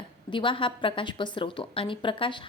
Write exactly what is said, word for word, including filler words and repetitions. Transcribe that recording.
दिवा हा प्रकाश पसरवतो आणि प्रकाश.